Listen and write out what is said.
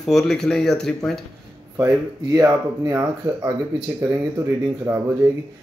4 लिख लें या 3.5। ये आप अपनी आंख आगे पीछे करेंगे तो रीडिंग ख़राब हो जाएगी।